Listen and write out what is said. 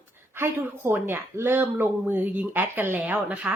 ให้ทุกคนเนี่ยเริ่มลงมือยิง ad กันแล้วนะคะ